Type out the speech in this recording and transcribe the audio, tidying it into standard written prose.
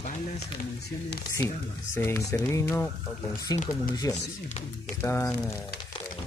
¿Balas o municiones? Sí, se intervino con 5 municiones que estaban.